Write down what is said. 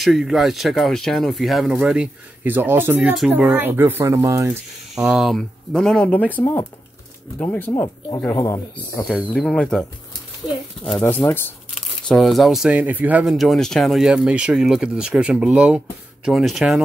Sure you guys check out his channel if you haven't already. He's an awesome YouTuber, a good friend of mine. No, don't mix them up. Don't mix them up. Okay, hold on. Okay, leave them like that. Here. All right, that's next. So as I was saying, if you haven't joined his channel yet, make sure you look at the description below. Join his channel.